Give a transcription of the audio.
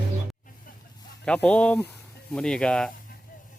ครับผมวันนี้ก็